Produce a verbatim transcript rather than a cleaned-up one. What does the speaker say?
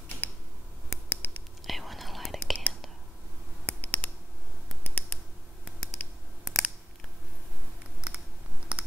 I wanna light a candle.